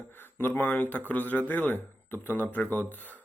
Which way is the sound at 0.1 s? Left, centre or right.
Left.